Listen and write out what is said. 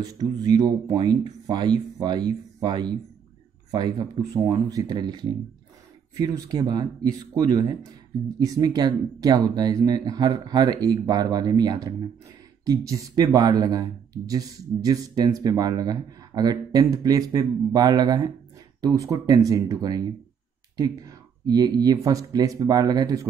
To 0.5555 up to so on, उसी तरह लिख लेंगे। फिर उसके बाद इसको जो है, इसमें क्या क्या होता है, इसमें हर एक बार वाले में याद रखना कि जिस पे बार लगा है, जिस टेंस पे बार लगा है, अगर 10th place पे बार लगा है तो उसको 10 से इंटू करेंगे, ठीक। ये फर्स्ट प्लेस पे बार लगा है तो इसको।